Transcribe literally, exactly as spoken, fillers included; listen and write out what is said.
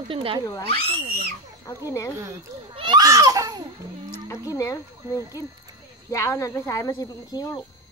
กินได้ กินหรอวะ เอากินเนี่ย เอากิน เอากินเนี่ยนี่กิน อย่าเอานั่นไปใส่มาสิคิ้วลูก